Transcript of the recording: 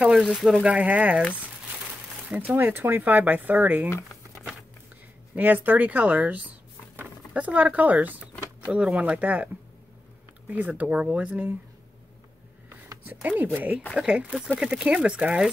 Colors this little guy has. It's only a 25 by 30. He has 30 colors. That's a lot of colors for a little one like that. He's adorable, isn't he? So anyway, okay, let's look at the canvas, guys.